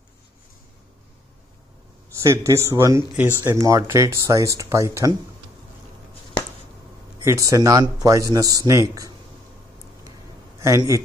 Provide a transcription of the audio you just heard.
See, this one is a moderate sized python. It's a non-poisonous snake and it